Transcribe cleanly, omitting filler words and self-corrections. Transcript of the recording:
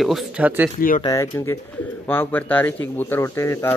उस छत से इसलिए उठाया क्योंकि वहाँ पर तारे थी, कबूतर उड़ते थे, तार।